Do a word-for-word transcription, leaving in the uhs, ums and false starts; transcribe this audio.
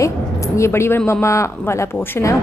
ये बड़ी बड़ी मम्मा वाला पोर्शन है।